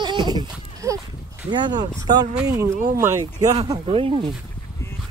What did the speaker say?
Liana, start raining. Oh my God, raining.